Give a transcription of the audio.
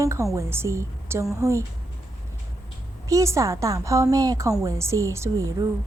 ของเหวินซี จงฮุ่ย พี่สาวต่างพ่อแม่ของเหวินซี สวีลู่